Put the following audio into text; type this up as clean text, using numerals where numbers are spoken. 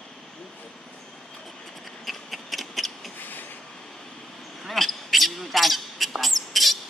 នេះดูใจ។